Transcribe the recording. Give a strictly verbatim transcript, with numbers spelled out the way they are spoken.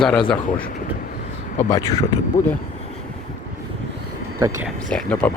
Зараз заходжу тут. Побачу, що тут буде. Таке, все, до побачення.